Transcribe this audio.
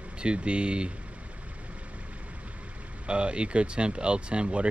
To the EcoTemp L10 water